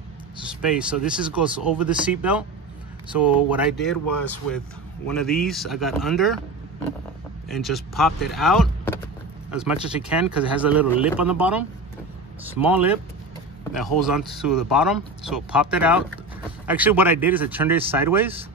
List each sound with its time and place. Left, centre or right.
0.7 s speech: centre
5.0 s speech: centre
7.4 s speech: centre